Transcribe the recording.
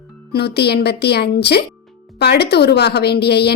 185. அடுத்து உருவாக வேண்டிய எண்.